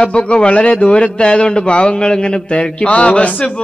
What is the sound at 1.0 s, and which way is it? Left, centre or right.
A man's voice, left.